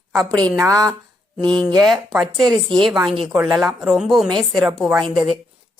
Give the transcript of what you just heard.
அப்படின்னா நீங்க பச்சரிசியே வாங்கி கொள்ளலாம். ரொம்பவுமே சிறப்பு வாய்ந்தது.